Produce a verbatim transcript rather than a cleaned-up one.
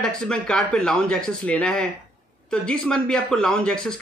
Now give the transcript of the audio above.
Axis bank card पे lounge access लेना है तो जिस मंथ भी आपको लाउंज एक्सेस।